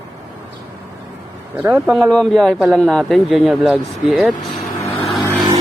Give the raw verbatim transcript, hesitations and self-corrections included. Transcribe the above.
Pero pangalawang biyahe pa lang natin, Junior Vlogs P H.